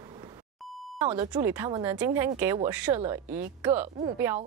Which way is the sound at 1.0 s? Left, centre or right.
Centre.